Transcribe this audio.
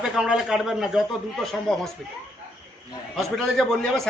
কামড়ালে কাটবেন না, যত দ্রুত সম্ভব হসপিটালে যে বললে হবে।